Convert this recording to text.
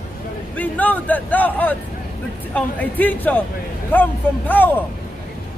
We know that thou art a teacher come from power.